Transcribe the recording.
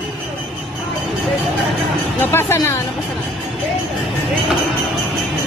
No pasa nada, no pasa nada.